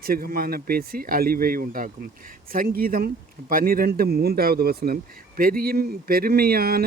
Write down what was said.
இச்சகமான பேசி அழிவை உண்டாக்கும். சங்கீதம் 12 3வது வசனம், பெருமையான.